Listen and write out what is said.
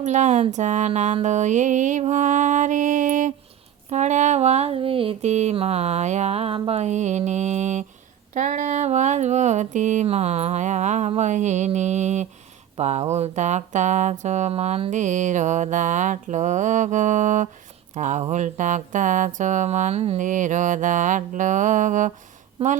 तबलांचा नांद येई भारी, टाळ्या वाजविती माया बहिणी, टाळ्या वाजवती माया बहिणी. पाऊल टाकताच मंदिर दाटलं ग, पाऊल टाकताच मंदिर दाटलं ग. मला.